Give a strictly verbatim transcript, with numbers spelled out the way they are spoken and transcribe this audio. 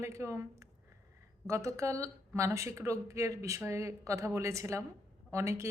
আলাইকুম। গতকাল মানসিক রোগের বিষয়ে কথা বলেছিলাম। অনেকেই।